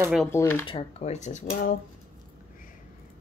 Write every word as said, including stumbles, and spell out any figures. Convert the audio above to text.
A real blue turquoise as well.